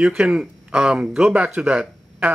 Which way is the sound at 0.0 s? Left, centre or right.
Centre.